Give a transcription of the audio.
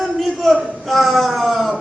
నీకు.